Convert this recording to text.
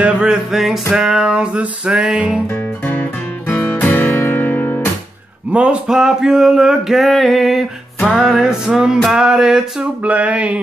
Everything sounds the same. Most popular game, finding somebody to blame.